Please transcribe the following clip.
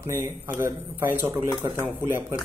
अपने अगर files autoclave करते हैं, फुल आप करते।